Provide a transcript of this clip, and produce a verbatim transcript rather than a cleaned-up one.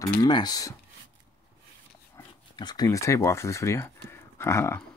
A mess. I have to clean this table after this video. Haha.